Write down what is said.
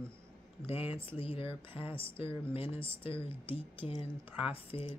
Dance leader, pastor, minister, deacon, prophet,